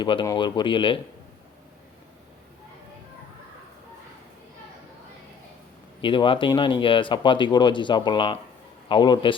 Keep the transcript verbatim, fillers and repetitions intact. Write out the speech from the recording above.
பார்த்துங்க ஒரு பொரியல். இது பார்த்தீங்கன்னா நீங்கள் சப்பாத்தி கூட வச்சு சாப்பிட்லாம், அவ்வளோ டேஸ்ட்.